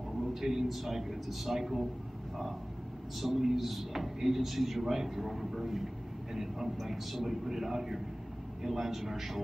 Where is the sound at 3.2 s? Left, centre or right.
Centre.